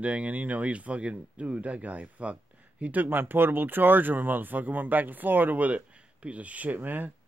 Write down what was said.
Ding, and you know, he's fucking, dude, that guy fucked. He took my portable charger, motherfucker, went back to Florida with it. Piece of shit, man.